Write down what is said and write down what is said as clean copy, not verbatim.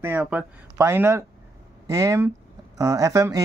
हैं यहाँ पर Pioneer FM।